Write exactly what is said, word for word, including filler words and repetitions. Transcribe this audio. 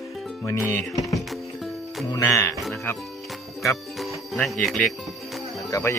มื้อนี้ หมูหน้านะครับ กับ นางเอกเล็ก แล้วกับพระเอก